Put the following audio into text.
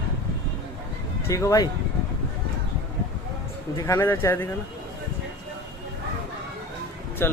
ठीक हो भाई, दिखाना जरा चेहरा दिखाना। चलो।